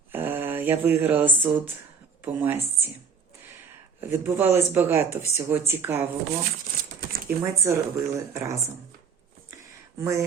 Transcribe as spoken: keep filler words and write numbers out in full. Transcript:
Е, Я виграла суд по масці. Відбувалось багато всього цікавого, і ми це робили разом. Ми.